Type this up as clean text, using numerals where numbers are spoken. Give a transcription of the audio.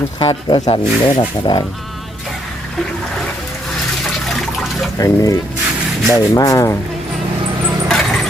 คัดว่าสั่นได้ละก็ได้ อันนี้ได้มา